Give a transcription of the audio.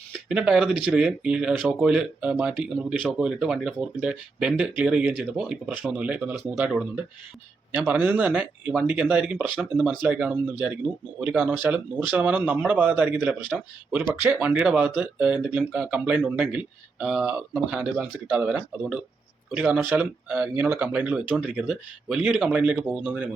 പിന്നെ ടയർ തിരിച്ചിടുകയും ഈ shock oil മാറ്റി നമ്മൾ പുതിയ ഷോക്ക് ഓയിലിട്ട് വണ്ടിയുടെ ഫോർക്കിന്റെ ബെൻഡ് ക്ലിയർ ചെയ്യുകയും ചെയ്തപ്പോൾ ഇപ്പോൾ പ്രശ്നമൊന്നുമില്ല. ഇപ്പോൾ നല്ല സ്മൂത്തായിട്ട് ഓടുന്നുണ്ട്. ഞാൻ പറഞ്ഞതിൽ നിന്ന് തന്നെ ഈ വണ്ടിക്ക് എന്തായിരിക്കും പ്രശ്നം എന്ന് മനസ്സിലാക്കി കാണുമെന്ന് വിചാരിക്കുന്നു. ഒരു കാരണവശാലും 100% നമ്മുടെ ഭാഗത്തായിരിക്കത്തില്ല പ്രശ്നം. ഒരു പക്ഷേ വണ്ടിയുടെ ഭാഗത്ത് എന്തെങ്കിലും കംപ്ലൈൻറ്റ് ഉണ്ടെങ്കിൽ നമുക്ക് ഹാൻഡിൽ ബാലൻസ് കിട്ടാതെ വരാം. അതുകൊണ്ട് ഒരു കാരണവശാലും ഇങ്ങനെയുള്ള കംപ്ലൈൻറ്റുകൾ വെച്ചുകൊണ്ടിരിക്കരുത്. വലിയൊരു കംപ്ലൈൻറ്റിലേക്ക് പോകുന്നതിന്.